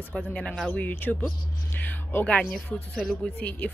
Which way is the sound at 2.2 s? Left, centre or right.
Left.